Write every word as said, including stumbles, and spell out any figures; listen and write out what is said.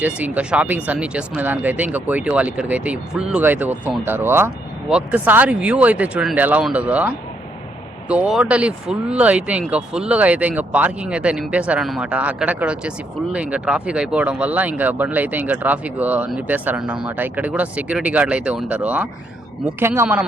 వచ్చేసి ఇంకా షాపింగ్స్ అన్ని చేసుకునే దానికైతే ఇంకా కువైటీ వాళ్ళు ఇక్కడికైతే ఫుల్గా అయితే వస్తూ ఉంటారు. ఒక్కసారి వ్యూ అయితే చూడండి ఎలా ఉండదో. టోటలీ ఫుల్ అయితే ఇంకా ఫుల్గా అయితే ఇంకా పార్కింగ్ అయితే నింపేశారనమాట. అక్కడక్కడ వచ్చేసి ఫుల్ ఇంకా ట్రాఫిక్ అయిపోవడం వల్ల ఇంకా బండ్లు అయితే ఇంకా ట్రాఫిక్ నింపేస్తారన్నమాట. ఇక్కడ కూడా సెక్యూరిటీ గార్డులు అయితే ఉంటారు. ముఖ్యంగా మనం.